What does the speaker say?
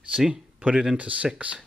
See? Put it into 6.